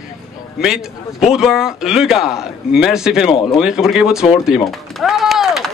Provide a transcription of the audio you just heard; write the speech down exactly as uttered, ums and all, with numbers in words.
Mit Baudouin Legas. Merci vielmals. Und ich übergebe das Wort ihm.